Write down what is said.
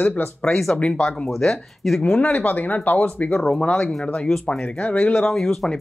Plus price அப்படின்னு பார்க்கும்போது இதுக்கு முன்னாடி பார்த்தீங்கன்னா டவர் ஸ்பீக்கர் ரொம்ப நாளைக்கு முன்னாடி தான் யூஸ் பண்ணியிருக்கேன். ரெகுலராகவும் யூஸ் பண்ணி.